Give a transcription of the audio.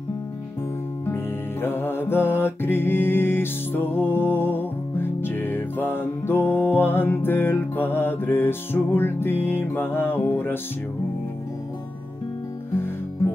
Mirad a Cristo, llevando ante el Padre su última oración.